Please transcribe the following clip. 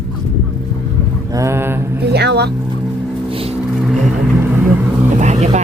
จะเอาวะ เออเอาอยู่เอาอยู่อย่าปากอย่าปาก